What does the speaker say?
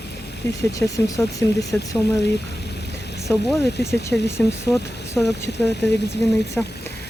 1777 рік собор і 1844 рік дзвіниця.